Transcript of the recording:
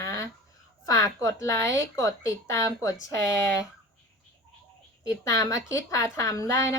ฝากกดไลค์ กดติดตามกดแชร์ ติดตามอาคิดพาทำได้นะ